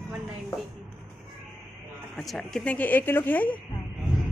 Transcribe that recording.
190 की। अच्छा, कितने की? 1 किलो की है ये? हाँ।